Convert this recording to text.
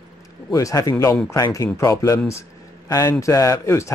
was having long cranking problems, and it was